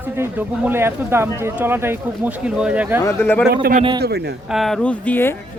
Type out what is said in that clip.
দ্রব্যমূল্যে এত দাম যে চলাটাই খুব মুশকিল হয়ে যায়। বর্তমানে রোজ দিয়ে।